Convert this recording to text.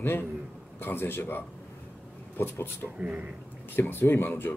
ね、感染者がポツポツと来てますよ、今の状